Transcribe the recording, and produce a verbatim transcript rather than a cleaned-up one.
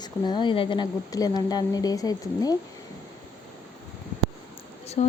తీసుకున్నదో ఇదైతే నాకు గుర్తులేదండి, అన్ని డేస్ అవుతుంది. సో.